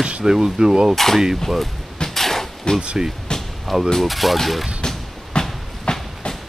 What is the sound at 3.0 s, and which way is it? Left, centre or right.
Speech, centre.